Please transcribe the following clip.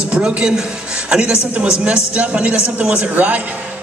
Broken. I knew that something was messed up. I knew that something wasn't right.